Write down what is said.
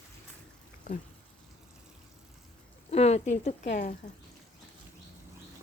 ก่อน ตีนตุ๊กแกค่ะ